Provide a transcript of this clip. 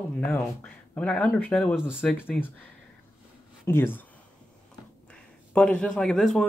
Know. I mean, I understand it was the 60s. Yes. But it's just like, if this